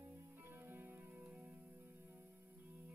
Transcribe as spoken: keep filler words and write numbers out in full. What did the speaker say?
(no speech)